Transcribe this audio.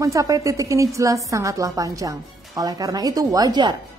Mencapai titik ini jelas sangatlah panjang. Oleh karena itu wajar.